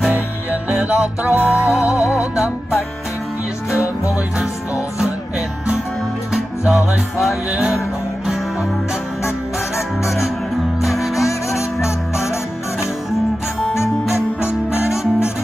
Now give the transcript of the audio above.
Ben je net al trouw, dan pak ik eerst de volgende stozen en zal ik van je.